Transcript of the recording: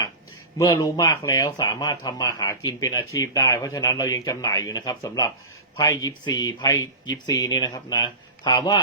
เมื่อรู้มากแล้วสามารถทำมาหากินเป็นอาชีพได้ เพราะฉะนั้นเรายังจำหน่ายอยู่นะครับสำหรับไพ่ยิปซีไพ่ยิปซีนี่นะครับนะถามว่า